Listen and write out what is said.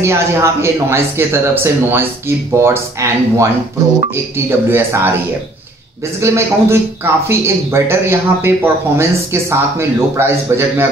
आज यहाँ पे नॉइज के तरफ से नॉइज की buds N1 Pro एक TWS आ रही है। बेसिकली मैं कहूँ तो काफ़ी एक बेटर यहाँ पे परफॉर्मेंस के साथ में लो प्राइस बजट में।